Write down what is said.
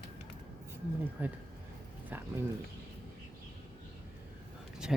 ไม่ค่อย สระไม่มี